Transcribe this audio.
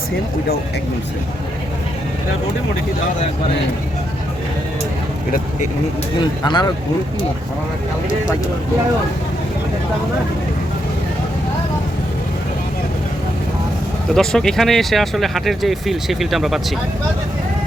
Same, ওইটাও একদম same. এটা থানার গরু কি থানার কালকে। তো দর্শক, এখানে এসে আসলে হাটের যে ফিল, সেই ফিলটা আমরা পাচ্ছি।